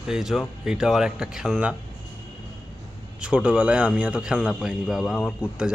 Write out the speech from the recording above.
এই যে এইটাও আর একটা খেলনা। ছোটোবেলায় আমি এত খেলনা পাইনি বাবা, আমার কুত্তা।